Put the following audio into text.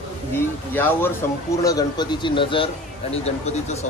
ही यावर संपूर्ण गणपतीची नजर आणि गणपतीचं.